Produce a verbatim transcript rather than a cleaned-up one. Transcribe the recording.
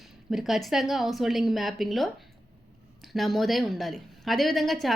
మీరు ఖచ్చితంగా house holding మ్యాపింగ్లో నమోదై ఉండాలి. అదేవిధంగా.